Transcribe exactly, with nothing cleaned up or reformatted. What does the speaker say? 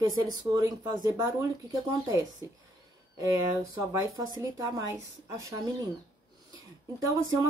Porque se eles forem fazer barulho, o que que acontece? É, só vai facilitar mais achar a menina. Então, assim, é uma